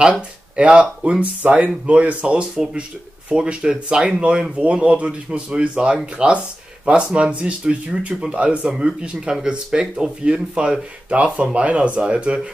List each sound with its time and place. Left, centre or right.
0.6 s speech: right